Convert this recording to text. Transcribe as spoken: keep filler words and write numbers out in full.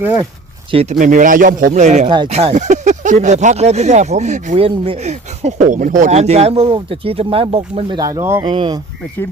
เลย ฉีดไม่มีเวลาย้อมผมเลยเนี่ย ใช่ใช่ฉีดไปพักเลยพี่เนี่ยผมเวียน โอ้โหมันโหดจริง แฟนบอกจะฉีดทำไมบอกมันไม่ได้หรอก ๆเออ ไม่ฉีด.